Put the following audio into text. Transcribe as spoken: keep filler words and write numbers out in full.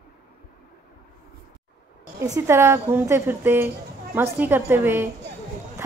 इसी तरह घूमते फिरते मस्ती करते हुए।